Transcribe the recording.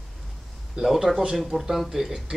La otra cosa importante es que